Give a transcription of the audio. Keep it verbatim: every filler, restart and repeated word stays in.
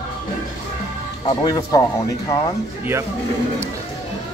I believe it's called Onicon. Yep.